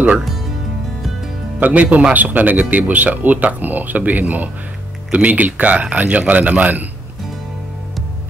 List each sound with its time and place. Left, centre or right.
1.6 s speech: right